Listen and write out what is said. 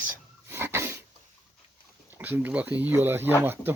Şimdi bakın yiyorlar, yem attım.